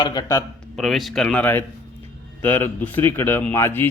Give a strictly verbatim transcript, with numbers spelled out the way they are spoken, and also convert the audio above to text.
गटात प्रवेश करणार आहेत, तर दुसरीकडं माजी.